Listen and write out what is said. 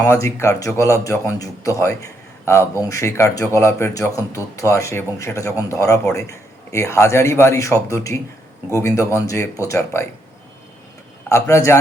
সামাজিক কার্যকলাপ যখন যুক্ত হয় এবং সেই কার্যকলাপের যখন তথ্য আসে এবং সেটা যখন ধরা পড়ে, এই হাজারী বাড়ি শব্দটি গোবিন্দগঞ্জে প্রচার পায়। আপনারা।